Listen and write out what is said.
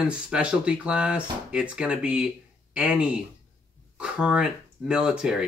Specialty class, it's going to be any current military.